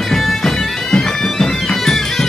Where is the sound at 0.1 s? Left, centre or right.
Centre.